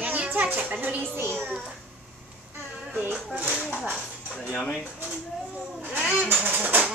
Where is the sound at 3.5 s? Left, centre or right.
Centre.